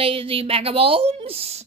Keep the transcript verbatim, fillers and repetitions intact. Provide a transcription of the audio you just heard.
Lazy bag of bones.